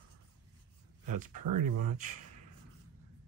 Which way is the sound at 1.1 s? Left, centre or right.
Centre.